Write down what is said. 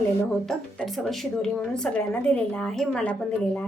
होतं, तर सगळं शिदोरी म्हणून सगळ्यांना दिलेलं आहे, मला पण दिलेलं आहे.